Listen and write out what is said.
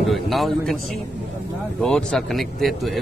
Now you can see roads are connected to.